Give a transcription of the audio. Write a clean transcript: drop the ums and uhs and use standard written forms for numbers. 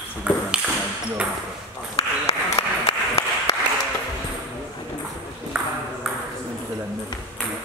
C'est dans un club encore. C'est la 9.